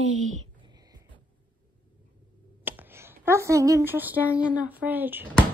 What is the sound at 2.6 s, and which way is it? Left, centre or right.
A woman's voice, centre.